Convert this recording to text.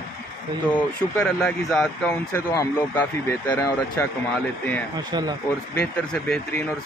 तो शुक्र अल्लाह की ज़ात का, उनसे तो हम लोग काफ़ी बेहतर हैं और अच्छा कमा लेते हैं। माशाअल्लाह। और बेहतर से बेहतरीन और।